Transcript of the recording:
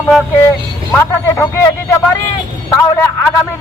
মাথাতে ঢুকিয়ে দিতে পারি, তাহলে আগামী।